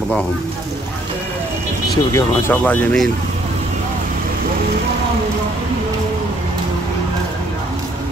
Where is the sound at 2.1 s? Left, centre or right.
Centre.